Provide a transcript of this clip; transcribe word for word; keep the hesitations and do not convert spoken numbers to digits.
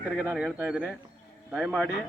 ನಾನು ಹೇಳ್ತಾ ಇದ್ದೀನಿ, ದಯಮಾಡಿ.